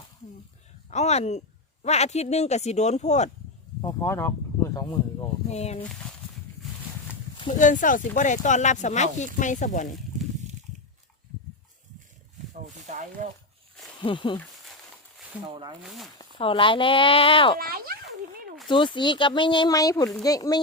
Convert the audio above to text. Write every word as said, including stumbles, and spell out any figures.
เอาอันว่าอาทิตย์หนึงก็สิโดนโพด พอพอดอกมือสองมือก็ แมนมื้ออื่นเช้าสิบ่ได้ต้อนรับสมาชิกใหม่ซะบ่นี่ เอาที่ตายแล้วเอาหลายมื้อ เท่าไรแล้ว สูสีกับไม่ไงไม่ผุดไม่